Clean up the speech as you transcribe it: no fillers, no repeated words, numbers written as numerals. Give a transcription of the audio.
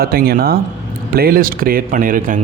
பார்த்தீங்கன்னா playlist create பண்ணியிருக்கேங்க.